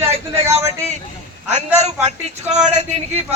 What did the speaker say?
అవుతున్నాయి కాబట్టి అందరూ పట్టించుకోవాలి దీనికి.